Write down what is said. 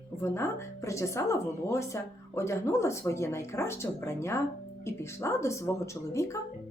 Вона причесала волосся, одягнула своє найкраще вбрання і пішла до свого чоловіка.